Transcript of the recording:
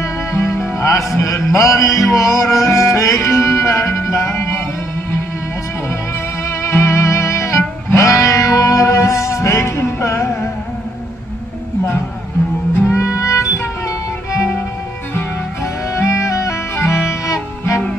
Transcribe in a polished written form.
I said, muddy water's taking back my home. Once more. Muddy water's taking back my home.